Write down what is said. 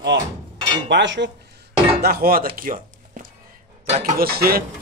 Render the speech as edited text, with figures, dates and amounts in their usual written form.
Ó, embaixo da roda aqui, ó. Para que você